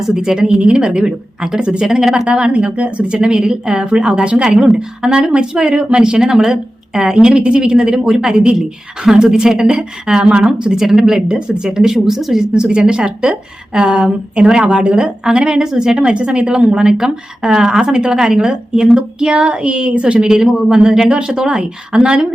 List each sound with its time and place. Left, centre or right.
0.2 s a woman's voice: centre
2.2 s a woman's voice: right
3.3 s a woman's voice: centre
10.8 s speech: centre
12.5 s a woman's voice: centre
20.2 s a woman's voice: centre